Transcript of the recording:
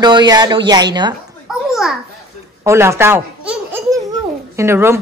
Đôi giày nữa. Olaf. Olaf đâu? In the room. In the room.